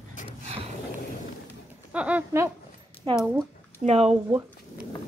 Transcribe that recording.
No. No. No.